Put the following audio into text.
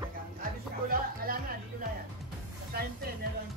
Sabi sa wala, ala na, dito na yan. Sa time 10, meron.